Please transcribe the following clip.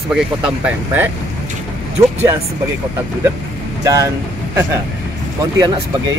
Sebagai kota empek-empek, Jogja sebagai kota gudeg, dan Pontianak sebagai